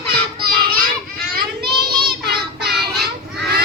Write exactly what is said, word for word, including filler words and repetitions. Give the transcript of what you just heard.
പപ്പടം, അമ്പിളി പപ്പടം.